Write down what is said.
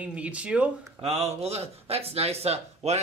Meet you. Oh, well, that's nice. Why